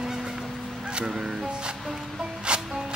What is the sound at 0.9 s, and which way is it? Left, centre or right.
Speech, right.